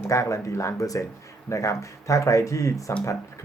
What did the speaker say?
กล้าการันตี1,000,000%นะครับถ้าใครที่สัมผัส